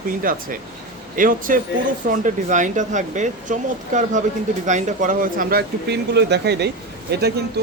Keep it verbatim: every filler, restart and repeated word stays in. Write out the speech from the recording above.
Print আছে। এ হচ্ছে পুরো ফ্রন্টের ডিজাইনটা থাকবে, চমৎকারভাবে কিন্তু ডিজাইনটা করা হয়েছে। আমরা একটু প্রিন্টগুলো দেখাই দেই। এটা কিন্তু।